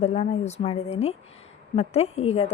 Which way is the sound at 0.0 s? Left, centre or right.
Left.